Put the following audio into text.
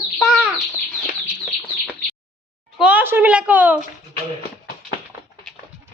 কো Sharmila কো?